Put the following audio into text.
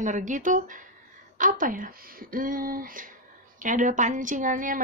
Energi tuh apa ya? Kayak ada pancingannya.